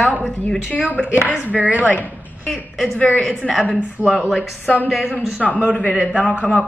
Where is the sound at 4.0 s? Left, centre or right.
Right.